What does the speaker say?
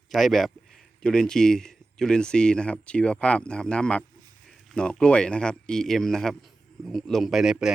ใช้แบบจุลินทรีย์นะครับ ชีวภาพนะครับ น้ำหมัก หน่อกล้วยนะครับ EM นะครับ ลงไปในแปลง